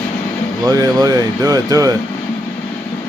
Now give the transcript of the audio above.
Look at, do it, do it.